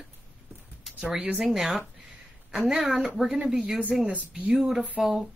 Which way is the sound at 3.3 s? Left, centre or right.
Centre.